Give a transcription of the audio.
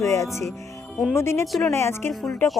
হয়ে আছে। অন্য দিনের তুলনায় আজকের ফুলটা।